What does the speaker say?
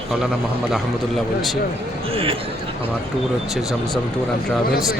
মৌলানা মোহাম্মদ আহমদুল্লাহ বলছি। আমার ট্যুর হচ্ছে জমজম tour and travels.